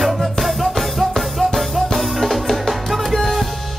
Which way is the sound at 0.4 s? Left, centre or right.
Centre.